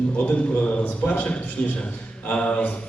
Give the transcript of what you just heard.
Один з перших, точніше,